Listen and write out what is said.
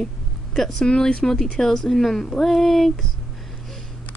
Got some really small details in on the legs.